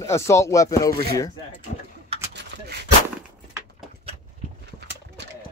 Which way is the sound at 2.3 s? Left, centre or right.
Right.